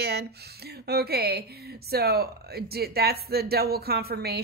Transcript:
In. Okay, so that's the double confirmation.